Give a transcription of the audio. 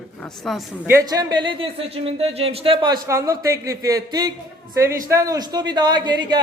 Aslansın be. Geçen belediye seçiminde Cemşit'e başkanlık teklifi ettik. Sevinçten uçtu, bir daha geri geldi.